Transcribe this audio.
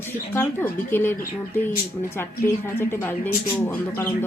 শীতকাল তো বিকেলের মধ্যেই মানে 4টে 4:30 বাজলেই তো অন্ধকার অন্ধকার।